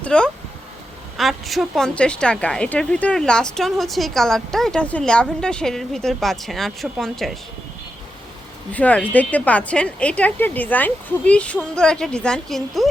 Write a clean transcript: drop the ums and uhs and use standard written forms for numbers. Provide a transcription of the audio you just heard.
মাত্র 850 টাকা। এটার ভিতরে লাস্ট অন হচ্ছে এই কালারটা, এটা হচ্ছে ল্যাভেন্ডার শেডের ভিতরে পাচ্ছেন 850। ভিউয়ার্স দেখতে পাচ্ছেন এটা একটা ডিজাইন, খুবই সুন্দর একটা ডিজাইন কিন্তু।